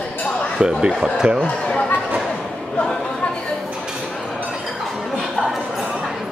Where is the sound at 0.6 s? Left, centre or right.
Centre.